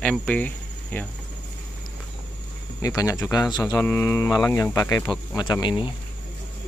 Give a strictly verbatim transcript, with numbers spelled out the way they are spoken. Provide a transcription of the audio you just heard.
M P ya. Ini banyak juga sound-sound Malang yang pakai box macam ini.